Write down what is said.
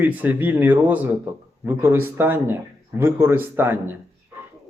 Вільний розвиток, використання.